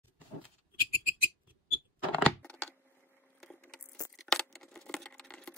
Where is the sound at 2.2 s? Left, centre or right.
Centre.